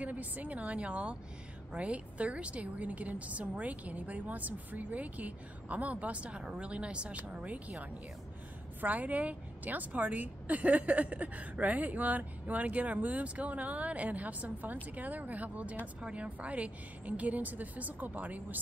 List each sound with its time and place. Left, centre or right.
0.0 s a woman's voice: right
8.8 s a woman's voice: right